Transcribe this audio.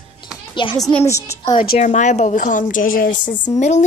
Yeah, his name is Jeremiah, but we call him JJ. It's his middle name.